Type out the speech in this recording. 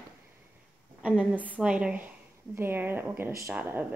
And then the slider there that we'll get a shot of.